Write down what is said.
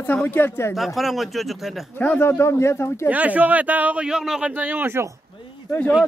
ཚང་ཁོ་ཀྱག་ཅན། ད་ཁོ་རང་ངོ་ཅོ་ཅོག་ཐེན་ད། ཁྱང་ཚང་དོམ་ཉེ་ཚང་ཁོ་ཀྱག་ཡ་ཤོག་ཨེ་ད་འོ་ཡོག་ནོ་ཀན་ཚང་ཡོང་ཤོག། ཤོག།